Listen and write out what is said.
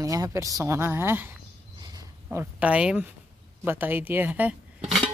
है, फिर सोना है। और टाइम बताई दिया है।